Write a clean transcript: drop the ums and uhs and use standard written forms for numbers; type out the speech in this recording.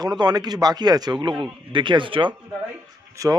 এখনো তো অনেক কিছু বাকি আছে, ওগুলো দেখে আসি। চ চ।